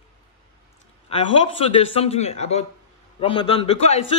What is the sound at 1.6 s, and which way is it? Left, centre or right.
A man's voice, centre.